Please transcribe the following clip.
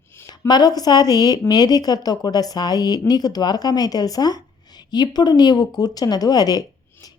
మరొకసారి మేరీకర్తో కూడా సాయి, నీకు ద్వారకామాయి తెలుసా? ఇప్పుడు నీవు కూర్చున్నదు అదే.